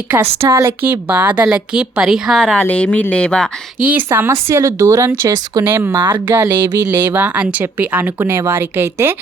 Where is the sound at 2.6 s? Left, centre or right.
Centre.